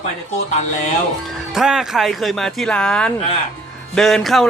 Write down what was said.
ไปในโก้ตันแล้ว ถ้าใครเคยมาที่ร้าน เดินเข้า